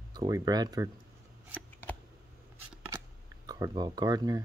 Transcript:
Corey Bradford, Cardwell Gardner.